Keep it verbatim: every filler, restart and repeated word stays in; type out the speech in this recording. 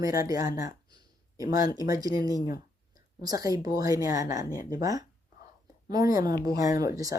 Di ana. Iman, imagine ninyo unsa kay buhay ni ana niya, di ba? Mao ni ang mga buhay mo sa.